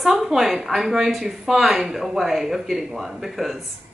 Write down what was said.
At some point I'm going to find a way of getting one because